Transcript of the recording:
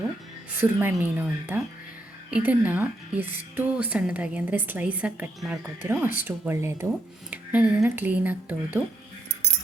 ಸುರ್ಮೈ ಮೀನು ಅಂತ. ಇದನ್ನು ಎಷ್ಟು ಸಣ್ಣದಾಗಿ ಅಂದರೆ ಸ್ಲೈಸಾಗಿ ಕಟ್ ಮಾಡ್ಕೋತೀರೋ ಅಷ್ಟು ಒಳ್ಳೆಯದು. ನಾನು ಇದನ್ನು ಕ್ಲೀನಾಗಿ ತೊಳೆದು.